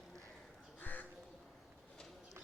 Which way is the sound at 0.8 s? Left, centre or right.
Left.